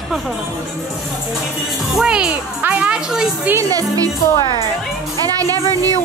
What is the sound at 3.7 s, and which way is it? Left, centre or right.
Speech, right.